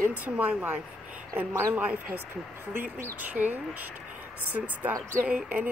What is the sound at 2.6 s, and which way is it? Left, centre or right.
Speech, right.